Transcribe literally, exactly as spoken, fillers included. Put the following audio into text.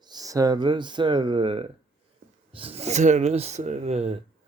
Sarı sarı, sarı sarı.